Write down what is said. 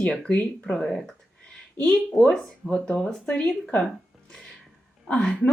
Будь-який проект. І ось готова сторінка. Ну,